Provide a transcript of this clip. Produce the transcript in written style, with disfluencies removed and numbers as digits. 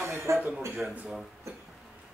Am intrat în urgență.